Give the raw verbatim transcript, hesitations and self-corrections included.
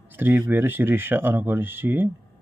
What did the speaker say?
స్త్రీ పేరు శిరీష అనుకోండి.